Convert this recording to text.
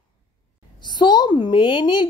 So many.